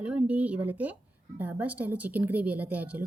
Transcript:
Hello అండి, ఇవాళైతే డాబా స్టైల్లో చికెన్ గ్రేవీ ఎలా తయారు చేయాలో.